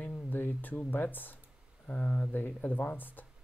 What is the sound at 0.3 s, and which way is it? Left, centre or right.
Speech, left.